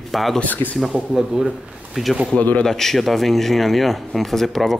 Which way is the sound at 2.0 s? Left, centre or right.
Centre.